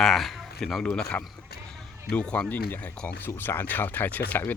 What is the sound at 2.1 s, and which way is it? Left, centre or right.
Speech, left.